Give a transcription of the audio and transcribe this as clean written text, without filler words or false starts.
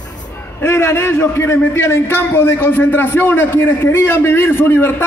Eran ellos quienes metían en campos de concentración a quienes querían vivir su libertad.